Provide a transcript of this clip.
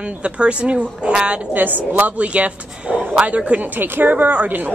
The person who had this lovely gift either couldn't take care of her or didn't